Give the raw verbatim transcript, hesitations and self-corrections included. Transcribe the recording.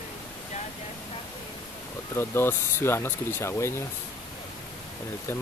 Otros dos ciudadanos quilichagüeños en el tema.